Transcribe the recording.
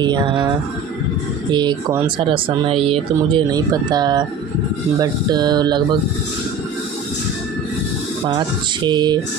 यहाँ ये कौन सा रस्म है ये तो मुझे नहीं पता, बट लगभग 5-6।